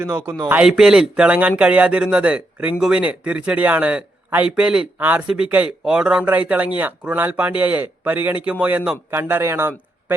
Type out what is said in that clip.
നോക്കുന്നു. IPL-ൽ തിളങ്ങാൻ കഴിയാതിരുന്നത് റിങ്കുവിന് തിരിച്ചടിയാണ്. IPL-ൽ RCBക്കായി ഓൾറൗണ്ടറായി തിളങ്ങിയ കൃണാൽ പാണ്ഡ്യയെ പരിഗണിക്കുമോ എന്നും കണ്ടറിയണം.